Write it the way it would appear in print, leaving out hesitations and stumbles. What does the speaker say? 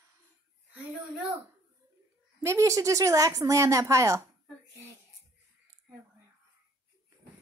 I don't know. Maybe you should just relax and lay on that pile. Okay. I will.